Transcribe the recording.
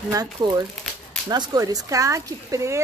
Nas cores caqui, preto.